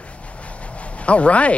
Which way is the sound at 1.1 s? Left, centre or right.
Left.